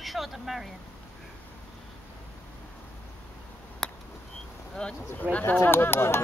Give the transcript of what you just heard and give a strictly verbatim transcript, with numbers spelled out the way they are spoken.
Show them, Marion. Good. That's a good one.